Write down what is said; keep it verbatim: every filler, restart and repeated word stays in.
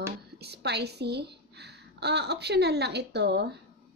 Spicy. Uh, optional lang ito.